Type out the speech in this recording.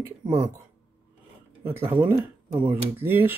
ماكو، تلاحظونه ما موجود. ليش؟